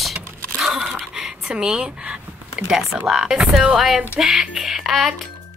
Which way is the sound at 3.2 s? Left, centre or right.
Centre.